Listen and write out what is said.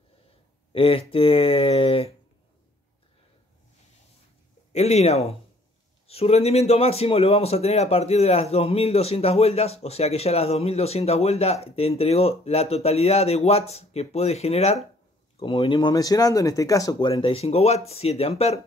El dínamo. Su rendimiento máximo lo vamos a tener a partir de las 2200 vueltas, o sea que ya las 2200 vueltas te entregó la totalidad de watts que puede generar, como venimos mencionando, en este caso 45 watts, 7 amperes.